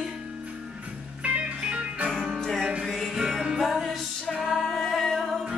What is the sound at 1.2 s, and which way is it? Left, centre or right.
Music, right.